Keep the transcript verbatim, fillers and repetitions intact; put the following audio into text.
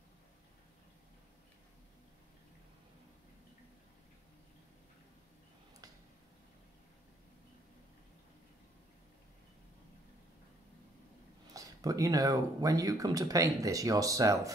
But you know, when you come to paint this yourself,